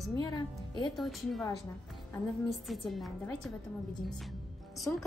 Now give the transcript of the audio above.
Размера, и это очень важно. Она вместительная. Давайте в этом убедимся. Сумка.